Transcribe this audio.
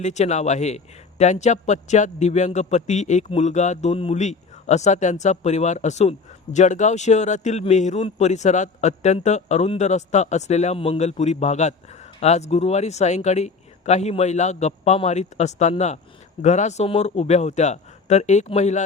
महिलेचे नाव आहे. त्यांच्या पश्चात दिव्यांग पती, एक मुलगा, दोन मुली असा त्यांचा परिवार असून जळगाव शहरातील मेहरून परिसरात अत्यंत अरुंद रस्ता असलेल्या मंगलपुरी भागात आज गुरुवारी सायंकाळी काही महिला गप्पा मारीत असताना घरासमोर उभ्या होत्या, तर एक महिला.